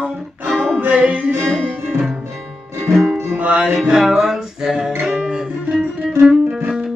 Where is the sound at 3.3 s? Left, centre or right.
Right.